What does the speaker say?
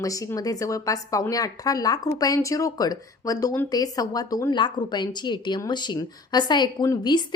मशीनमध्ये जवळपास 7.75 लाख रुपयांची रोकड व 2 ते 2.25 लाख रुपयांची ATM machine असा एकूण 20 ते